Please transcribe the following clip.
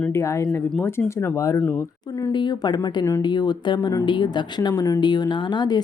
నుండి ఆయన్ను విమోచించిన వారును. తూర్పు నుండియు పడమటి నుండియు ఉత్తరము నుండియు దక్షిణము నుండియు నానా.